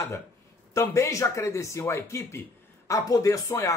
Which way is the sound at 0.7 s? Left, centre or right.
Left.